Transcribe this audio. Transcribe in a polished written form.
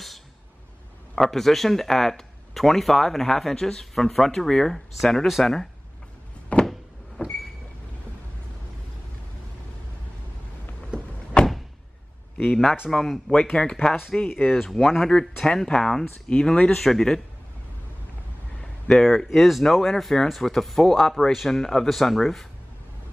Are positioned at 25.5 inches from front to rear, center to center. The maximum weight carrying capacity is 110 pounds, evenly distributed. There is no interference with the full operation of the sunroof.